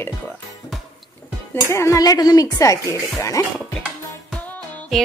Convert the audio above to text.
എടുക്കുക. എന്നിട്ട് നല്ലതായിട്ടൊന്ന് മിക്സ് ആക്കി എടുക്കുകയാണേ. ഓക്കെ.